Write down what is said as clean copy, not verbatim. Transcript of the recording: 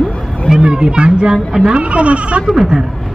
Memiliki panjang 6,1 meter.